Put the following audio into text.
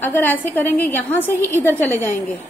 अगर ऐसे करेंगे यहाँ से ही इधर चले जाएंगे।